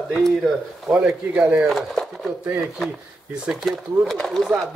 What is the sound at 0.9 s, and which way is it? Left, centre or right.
Speech, centre.